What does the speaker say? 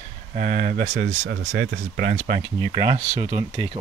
This is, as I said, this is brand spanking new grass, so don't take it